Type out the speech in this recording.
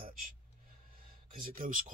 Because it goes